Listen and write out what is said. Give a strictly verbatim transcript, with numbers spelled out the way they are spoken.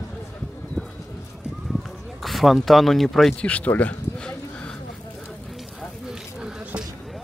К фонтану не пройти, что ли?